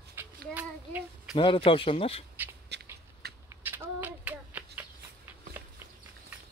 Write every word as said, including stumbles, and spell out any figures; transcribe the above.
Nerede? Nerede tavşanlar? Orada.